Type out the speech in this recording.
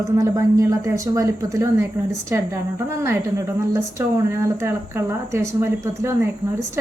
നല്ല ഭംഗിയുള്ള അത്യാവശ്യം വലിപ്പത്തിൽ വന്നേക്കുന്ന ഒരു സ്റ്റഡാണ് കേട്ടോ. നന്നായിട്ടുണ്ട് കേട്ടോ. നല്ല സ്റ്റോണിന് നല്ല തിളക്കമുള്ള അത്യാവശ്യം വലിപ്പത്തിൽ വന്നേക്കുന്ന ഒരു.